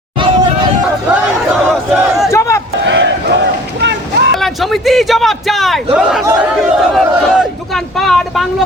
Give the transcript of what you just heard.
জবাব কল্যাণ সমিতি জবাব চাই। দোকানপাট বাংলো।